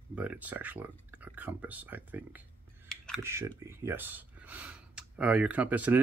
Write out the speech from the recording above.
But it's actually a compass, I think. It should be, yes. Your compass, and